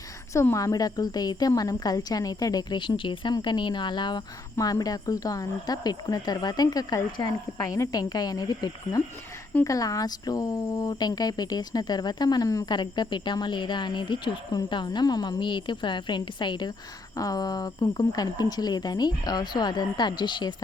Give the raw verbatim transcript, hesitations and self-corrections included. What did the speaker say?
So మామిడాకులతో అయితే మనం కల్చాన్ని అయితే డెకరేషన్ చేసాం. ఇంకా నేను అలా మామిడాకులతో అంతా పెట్టుకున్న తర్వాత ఇంకా కల్చానికి పైన టెంకాయ అనేది పెట్టుకున్నాం. ఇంకా లాస్ట్లో టెంకాయ పెట్టేసిన తర్వాత మనం కరెక్ట్గా పెట్టామా లేదా అనేది చూసుకుంటా ఉన్నాం. మా మమ్మీ అయితే ఫ్రంట్ సైడ్ కుంకుమ కనిపించలేదని సో అదంతా అడ్జస్ట్ చేస్తా.